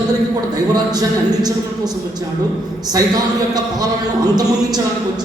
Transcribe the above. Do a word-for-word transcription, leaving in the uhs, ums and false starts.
అందరికీ కూడా దైవరాజ్యాన్ని అందించడం కోసం వచ్చాడు. సైతాను యొక్క పాలనను అంతమొందించడానికి వచ్చాడు.